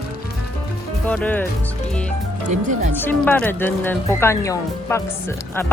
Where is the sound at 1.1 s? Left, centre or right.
Centre.